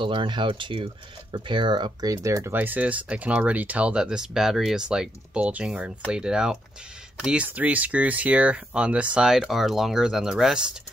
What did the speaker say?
Learn how to repair or upgrade their devices. I can already tell that this battery is like bulging or inflated out. These three screws here on this side are longer than the rest.